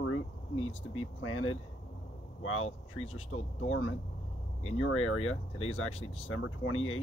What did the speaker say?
Root needs to be planted while trees are still dormant in your area. Today's actually December 28th.